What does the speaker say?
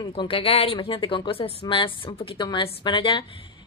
Con cagar, imagínate con cosas más, un poquito más para allá.